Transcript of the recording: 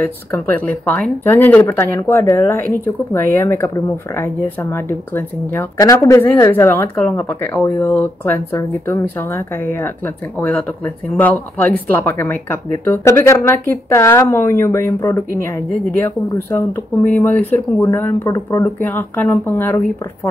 It's completely fine. Soalnya jadi pertanyaanku adalah ini cukup nggak ya makeup remover aja sama deep cleansing gel? Karena aku biasanya nggak bisa banget kalau nggak pakai oil cleanser gitu, misalnya kayak cleansing oil atau cleansing balm, apalagi setelah pakai makeup gitu. Tapi karena kita mau nyobain produk ini aja, jadi aku berusaha untuk meminimalisir penggunaan produk-produk yang akan mempengaruhi performa.